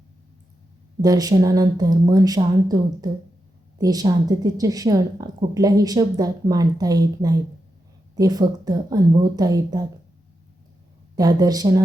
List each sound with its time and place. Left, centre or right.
1.0 s a woman's voice: centre
11.1 s a woman's voice: centre